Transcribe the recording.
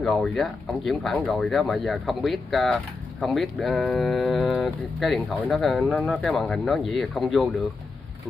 Rồi đó, ông chuyển khoản rồi đó mà giờ không biết cái điện thoại nó cái màn hình nó vậy không vô được.